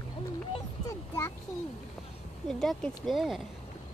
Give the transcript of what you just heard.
Where's the ducky? The duck is there.